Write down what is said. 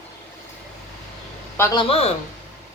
பார்க்கலாமா?